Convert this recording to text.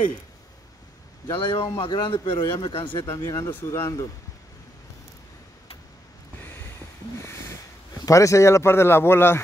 Ya la llevamos más grande, pero ya me cansé también, ando sudando. Parece ya la par de la bola.